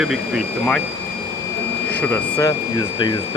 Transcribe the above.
Büyük bir ihtimal şurası %100.